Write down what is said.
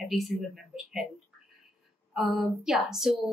Every single member held. Yeah, so